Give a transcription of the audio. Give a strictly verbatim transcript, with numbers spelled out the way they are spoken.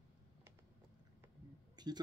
Kita.